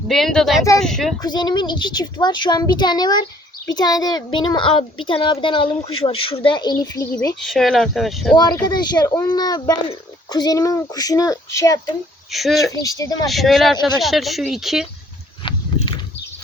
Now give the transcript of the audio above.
Benim de dayım Zaten kuşu. kuzenimin iki çift var. Şu an bir tane var. Bir tane de benim bir tane abiden aldığım kuş var. Şurada Elifli gibi. Şöyle arkadaşlar. O arkadaşlar, onunla ben kuzenimin kuşunu şey yaptım. Şu Çiftleştirdim arkadaşlar. şöyle arkadaşlar, Eşe attım. şu iki.